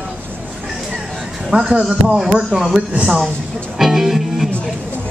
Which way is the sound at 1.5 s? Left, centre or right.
Right.